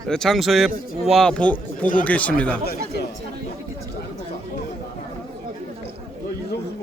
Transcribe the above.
장소에 와 보고 계십니다.